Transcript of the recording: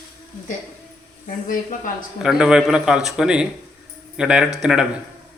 అంతే, రెండు వైపులా కాల్చుకుని. రెండు వైపులా కాల్చుకొని ఇక డైరెక్ట్ తినడమే.